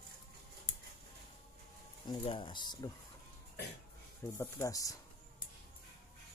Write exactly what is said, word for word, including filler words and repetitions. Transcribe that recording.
Ini guys, aduh, ribet guys.